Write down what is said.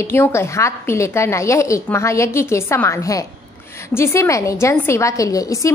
बेटियों के हाथ पीले करना यह एक महायज्ञ के समान है, जिसे मैंने जन सेवा के लिए इसी।